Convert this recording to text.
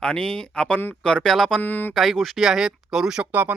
आणि आपण करप्याला पण काही गोष्टी आहेत करू शकतो आपण.